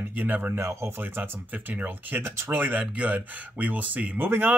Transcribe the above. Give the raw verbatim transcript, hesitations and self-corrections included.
You never know. Hopefully it's not some fifteen-year-old kid that's really that good. We will see. Moving on.